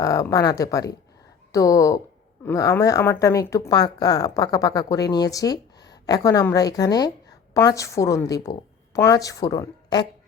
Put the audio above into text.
বানাতে পারি। তো আমারটা আমি একটু পাকা পাকা পাকা করে নিয়েছি। এখন আমরা এখানে 5 ফোড়ন দিব। 5 ফোড়ন, এক।